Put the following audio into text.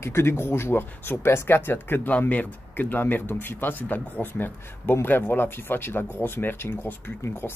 Que des gros joueurs. Sur PS4, il n'y a que de la merde. Que de la merde. Donc FIFA, c'est de la grosse merde. Bon, bref, voilà, FIFA, c'est de la grosse merde. C'est une grosse pute, une grosse.